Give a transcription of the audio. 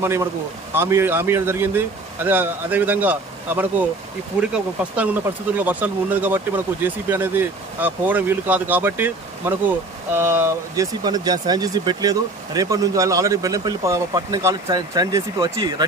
మనకు హామీ ఇవ్వడం జరిగింది. అదేవిధంగా మనకు ఈ పూడిక ప్రస్తుతానికి ఉన్న పరిస్థితుల్లో వర్షాలు ఉన్నది కాబట్టి మనకు జేసీబీ అనేది పోవడం వీలు కాదు కాబట్టి మనకు జేసీబీ అనేది శాండ్ జేసీబీ పెట్టలేదు. రేపటి నుంచి ఆల్రెడీ బెల్లంపల్లి పట్టణం already sand JCB వచ్చి.